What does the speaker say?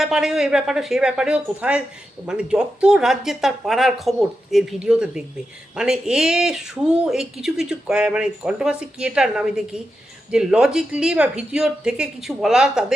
ব্যাপারেও, এ ব্যাপারে, সে ব্যাপারেও কোথায়, মানে যত রাজ্যের তার পাড়ার খবর এর ভিডিওতে দেখবে। মানে এই কিছু কিছু মানে কন্ট্রোভার্সি ক্রিয়েটার না, আমি দেখি যে লজিকলি বা ভিডিওর থেকে কিছু বলা তাদের।